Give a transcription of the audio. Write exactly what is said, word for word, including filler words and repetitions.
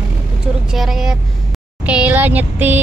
Itu Curug Ceret. Kayla nyetir.